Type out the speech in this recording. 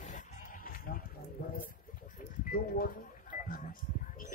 Number 2 warning.